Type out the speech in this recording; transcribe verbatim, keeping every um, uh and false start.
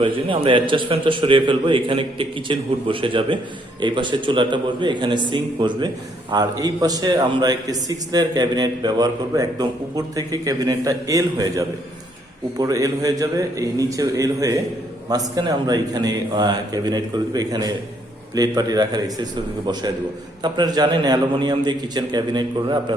প্রয়োজনে আমরা অ্যাডজাস্টমেন্টটা সরিয়ে ফেলবো। এখানে একটি কিচেন হুড বসে যাবে, এই পাশে চুলাটা বসবে, এখানে সিঙ্ক বসবে। আর এই পাশে আমরা একটি six layer cabinet ব্যবহার করব। একদম উপর থেকে ক্যাবিনেটটা এল হয়ে যাবে, উপরে এল হয়ে যাবে, এই নিচেও এল হয়ে মাঝখানে আমরা এখানে ক্যাবিনেট করে দেবো। এখানে প্লেট পাটি রাখার এক্সেসরিগুলো বসায় দেবো। তো আপনারা জানেন, অ্যালুমিনিয়াম দিয়ে কিচেন ক্যাবিনেট করলে আপনার।